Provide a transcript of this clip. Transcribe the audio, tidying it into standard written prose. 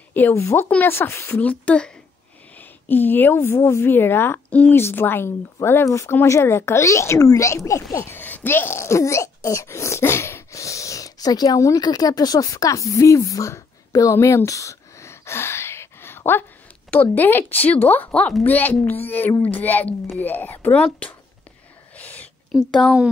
Eu vou comer essa fruta e eu vou virar um slime. Valeu, vou ficar uma geleca. Isso aqui é a única que a pessoa fica viva, pelo menos. Ó, tô derretido, ó, ó. Pronto. Então.